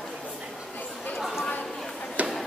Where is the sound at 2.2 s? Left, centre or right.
Right.